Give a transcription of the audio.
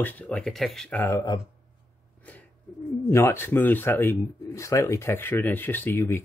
Like a text, not smooth, slightly textured, and it's just the UV.